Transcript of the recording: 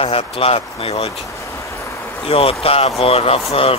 Lehet látni, hogy jó távolra föl.